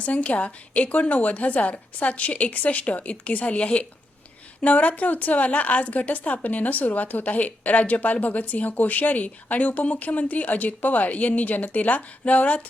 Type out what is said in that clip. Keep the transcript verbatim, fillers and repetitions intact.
संख्या एकोणनव्वद हजार सातशे एकसष्ट इतकी झाली आहे. नवरात्र उत्सवाला आज घटस्थापनेनं सुरुवात होत आहे. राज्यपाल भगतसिंह कोश्यारी आणि उपमुख्यमंत्री अजित पवार यांनी जनतेला नवरात्र.